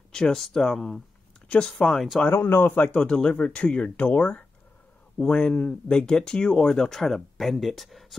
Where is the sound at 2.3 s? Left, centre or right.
Left.